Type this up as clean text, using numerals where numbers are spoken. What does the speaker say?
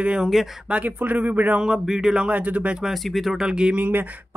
गए होंगे। बाकी फुल रिव्यू बनाऊंगा, वीडियो लाऊंगा, AnTuTu benchmark, CPU throttle, gaming में।